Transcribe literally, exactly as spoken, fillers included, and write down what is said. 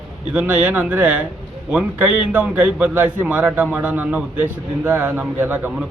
ಇದನ್ನು ಏನಂದರೆ, ಒಂದು ಕೈಯಿಂದ ಒಂದು ಕೈ ಬದಲಾಯಿಸಿ ಮಾರಾಟ ಮಾಡೋಣ ಅನ್ನೋ ಉದ್ದೇಶದಿಂದ ನಮಗೆಲ್ಲ ಗಮನಕ್ಕೆ.